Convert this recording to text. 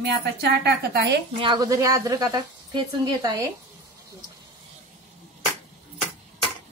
मी आता चहा टाकत आहे. मी अगोदर हे अद्रक आता ठेचून घेत आहे.